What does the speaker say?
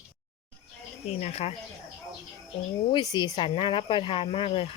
นี่นะคะ โอ้ยสีสันน่ารับประทานมากเลยค่ะ